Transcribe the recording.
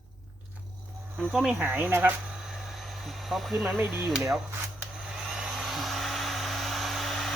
มันก็ไม่หายนะครับ เพราะพื้นมันไม่ดีอยู่แล้ว